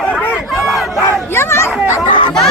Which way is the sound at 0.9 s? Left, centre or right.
Left.